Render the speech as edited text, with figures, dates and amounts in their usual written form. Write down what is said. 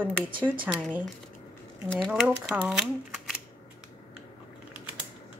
Wouldn't be too tiny. I made a little cone.